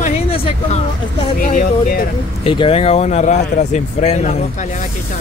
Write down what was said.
Imagínense cómo está el tráfico ahorita aquí. Y que venga una rastra sin freno. La boca le haga.